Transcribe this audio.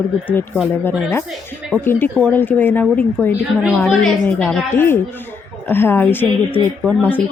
గుర్తుపెట్టుకోవాలి ఎవరైనా. ఒక ఇంటి కోడలికి పోయినా కూడా ఇంకో ఇంటికి మనం ఆడవాళ్ళమే కాబట్టి ఆ విషయం గుర్తుపెట్టుకొని మసులు.